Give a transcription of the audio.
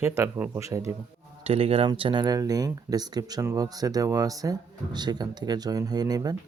তারপর বসাই দিব। টেলিগ্রাম চ্যানেলের লিঙ্ক ডিসক্রিপশন বক্সে দেওয়া আছে, সেখান থেকে জয়েন হয়ে নেবেন।